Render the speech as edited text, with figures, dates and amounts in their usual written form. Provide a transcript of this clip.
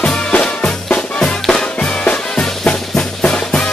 (no speech)